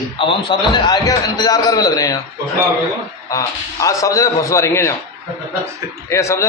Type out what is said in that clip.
अब हम सब जने आके इंतजार करने लग रहे हैं यहाँ। हाँ, आज सब जने फंसवा रहेंगे यहाँ। ये सब।